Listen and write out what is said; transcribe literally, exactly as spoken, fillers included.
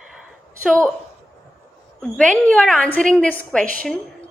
So when you are answering this question,